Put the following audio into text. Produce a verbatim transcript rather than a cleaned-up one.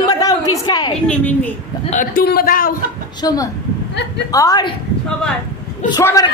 बताओ किसका है? मिन्नी मिन्नी। तुम बताओ। सोमा। और সবার। সবার।